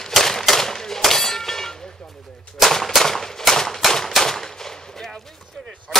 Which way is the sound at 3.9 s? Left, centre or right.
Centre.